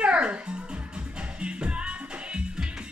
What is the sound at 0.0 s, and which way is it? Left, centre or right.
Music, right.